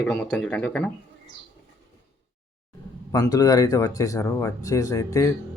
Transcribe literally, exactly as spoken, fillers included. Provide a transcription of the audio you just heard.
కూడా మొత్తం చూడండి, ఓకేనా. పంతులు గారు అయితే వచ్చేసారు. వచ్చేసి అయితే.